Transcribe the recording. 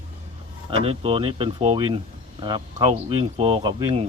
อันนี้ตัวนี้เป็น four wheel นะครับ เข้าวิ่ง four กับวิ่ง